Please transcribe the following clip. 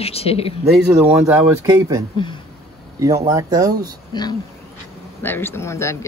Two. These are the ones I was keeping. You don't like those? No. Those are the ones I'd get.